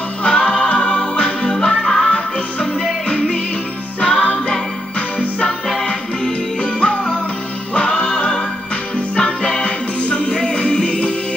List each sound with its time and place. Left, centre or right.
0.2 s music: left
1.7 s music: centre
2.0 s music: left
4.0 s music: left
6.6 s music: left